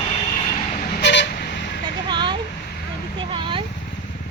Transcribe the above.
Hi. Say hi.